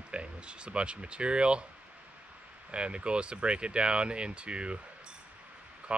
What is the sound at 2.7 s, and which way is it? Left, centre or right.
Speech, right.